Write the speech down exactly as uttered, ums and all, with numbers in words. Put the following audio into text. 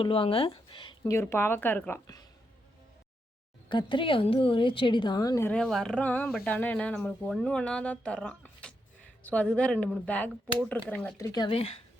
சொல்லுவாங்க. இங்கே ஒரு பாவக்காய் இருக்கிறான். கத்திரிக்காய் வந்து ஒரே செடி தான், நிறையா வர்றான். பட் ஆனால் என்ன, நம்மளுக்கு ஒன்று ஒன்றா தான் தர்றான். ஸோ அதுக்கு தான் ரெண்டு மூணு பேக் போட்டிருக்கிறேன் கத்திரிக்காவே.